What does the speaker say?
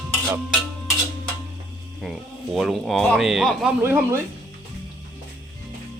ครับ ครัวลุงออนี่ ห้อมลุย ห้อมลุย